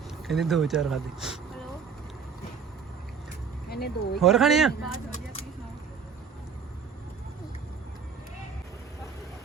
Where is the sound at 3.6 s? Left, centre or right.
Left.